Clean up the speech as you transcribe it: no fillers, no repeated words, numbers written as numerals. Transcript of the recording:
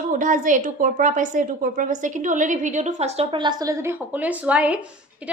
সোধা যে এইটো ক'ৰ পৰা পাইছে, এইটো ক'ৰ পৰা পাইছে, কিন্তু অলৰেডি ভিডিঅ'টো ফাৰ্ষ্টৰ পৰা লাষ্টলৈ যদি সকলোৱে চোৱাই, তেতিয়া।